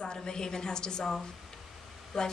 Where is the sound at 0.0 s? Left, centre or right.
Left.